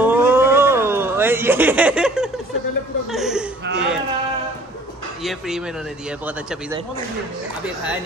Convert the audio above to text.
ये फ्री में इन्होंने दिया है, बहुत अच्छा पिज़्ज़ा है। अब ये खाया।